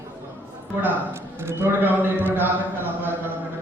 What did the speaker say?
కూడా మరి తోడుగా ఉండేటువంటి ఆటంకాలు అపాయకాలు.